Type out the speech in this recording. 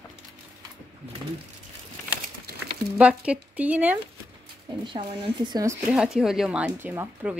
Bacchettine. E diciamo non si sono sprecati con gli omaggi, ma proviamo.